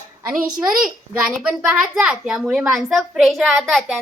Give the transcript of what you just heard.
आणि ईश्वरी, गाणे पण पाहत जा, त्यामुळे माणसं फ्रेश राहतात.